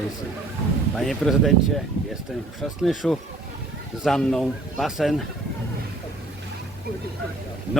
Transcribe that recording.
Panie prezydencie, jestem w Przasnyszu, za mną basen.